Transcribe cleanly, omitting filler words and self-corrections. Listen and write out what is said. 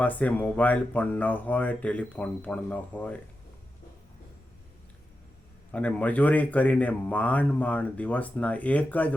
પાસે મોબાઈલ પણ ન હોય, ટેલિફોન પણ ન હોય અને મજૂરી કરીને માંડ માંડ દિવસના એક જ.